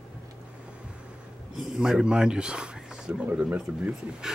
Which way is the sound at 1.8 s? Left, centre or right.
Centre.